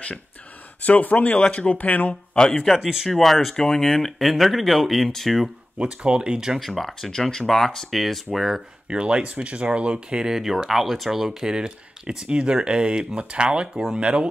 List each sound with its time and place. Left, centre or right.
0.8 s speech: left
1.7 s speech: left
2.3 s speech: centre
3.5 s speech: centre
5.8 s speech: right
6.6 s speech: centre
7.1 s speech: centre
7.4 s speech: centre
8.8 s speech: right
10.3 s speech: centre; by 14.2 s right